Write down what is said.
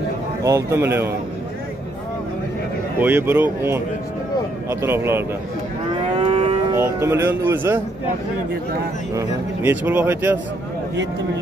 6 million. Bo'yi 1.10 atroflarda. 6 million o'zi? 6 million berdi. Necha pul baho aytyapsiz? 7 million.